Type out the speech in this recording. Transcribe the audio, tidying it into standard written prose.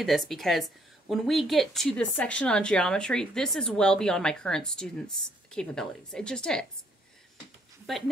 This because when we get to this section on geometry, this is well beyond my current students' capabilities. It just is. But